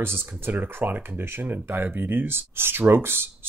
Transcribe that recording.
Is considered a chronic condition, and diabetes, strokes,